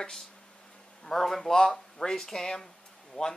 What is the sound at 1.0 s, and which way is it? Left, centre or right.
Speech, centre.